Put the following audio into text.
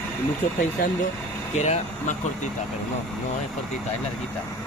Y muchos pensando que era más cortita, pero no, no es cortita, es larguita.